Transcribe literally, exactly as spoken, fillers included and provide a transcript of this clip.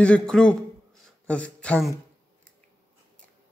Club, das kann.